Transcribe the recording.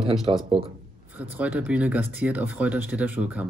Herrn Straßburg. Fritz-Reuter-Bühne gastiert auf Reuterstädter Schulcampus.